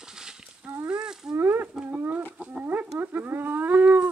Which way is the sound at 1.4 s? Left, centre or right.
Right.